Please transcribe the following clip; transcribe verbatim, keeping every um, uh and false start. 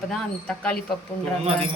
அப்பதான் அந்த தக்காளி பப்புன்றாங்க.